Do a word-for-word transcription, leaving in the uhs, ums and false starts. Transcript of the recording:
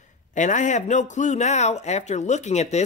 And I have no clue now, after looking at this,